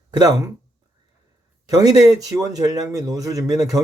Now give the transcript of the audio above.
그 다음 경희대 지원 전략 및 논술 준비는.